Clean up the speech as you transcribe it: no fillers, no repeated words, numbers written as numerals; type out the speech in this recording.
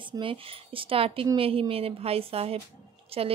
इसमें स्टार्टिंग में ही मेरे भाई साहेब चले।